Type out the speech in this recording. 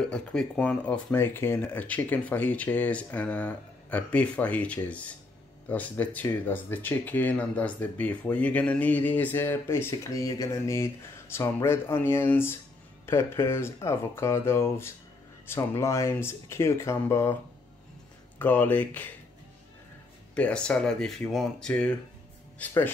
A quick one of making a chicken fajitas and a beef fajitas. That's the two, that's the chicken and that's the beef. What you're gonna need is basically you're gonna need some red onions, peppers, avocados, some limes, cucumber, garlic, bit of salad if you want to, special.